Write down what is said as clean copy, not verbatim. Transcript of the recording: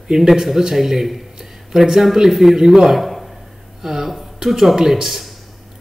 index of the child ID. For example, if we reward 2 chocolates.